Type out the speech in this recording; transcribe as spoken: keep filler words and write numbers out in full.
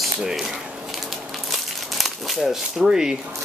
Let's see. This has three.